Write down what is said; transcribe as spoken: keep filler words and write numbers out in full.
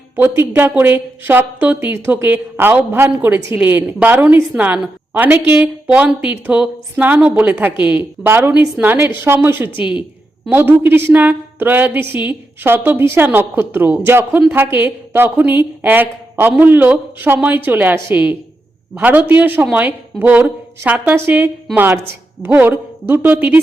প্রতিজ্ঞা করে সপ্ত তীর্থকে আহ্বান করেছিলেন। বারুণী স্নান, অনেকে পণ তীর্থ স্নানও বলে থাকে। বারুণী স্নানের সময়সূচি: মধুকৃষ্ণা ত্রয়োদশী শতভিষা নক্ষত্র যখন থাকে তখনই এক অমূল্য সময় চলে আসে। ভারতীয় সময় ভোর সাতাশে মার্চ ভোর দুটো তিরিশ।